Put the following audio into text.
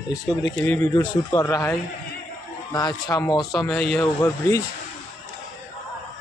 इसको भी देखिए, भी वीडियो शूट कर रहा है। इतना अच्छा मौसम है। यह ओवर ब्रिज।